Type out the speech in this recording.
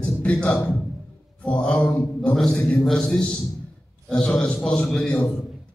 Picked up for our own domestic universities, as well as possibility of